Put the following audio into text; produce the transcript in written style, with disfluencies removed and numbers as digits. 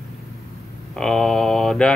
Dan